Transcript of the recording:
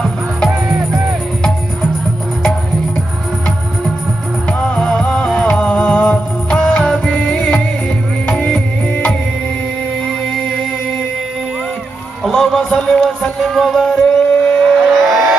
Habibi. Allahumma salli wa sallim wa barik.